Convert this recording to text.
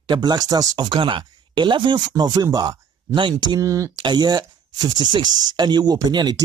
The Black Stars of Ghana. 11th November 19 ɛyɛ 56 ɛne ɛwu ɔpanin a ne.